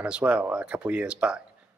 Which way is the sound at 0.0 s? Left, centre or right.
Centre.